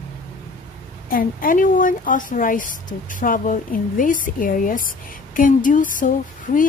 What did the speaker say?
And anyone authorized to travel in these areas can do so freely.